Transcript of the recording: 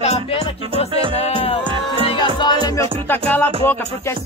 Pena que você não. Se liga só, olha meu truta, cala a boca, porque é.